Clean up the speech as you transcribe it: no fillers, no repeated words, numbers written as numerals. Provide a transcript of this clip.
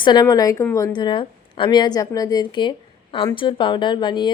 আসসালামু আলাইকুম বন্ধুরা, আমি আজ আপনাদেরকে আমচুর পাউডার বানিয়ে